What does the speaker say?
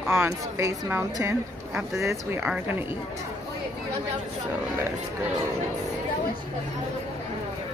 On Space Mountain. After this, we are gonna eat. So let's go.